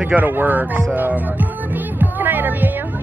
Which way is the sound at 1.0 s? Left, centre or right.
Right.